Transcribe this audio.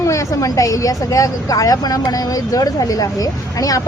असं म्हणता येईल, या सगळ्या काळ्यापणामुळे जड झालेलं आहे आणि आपण.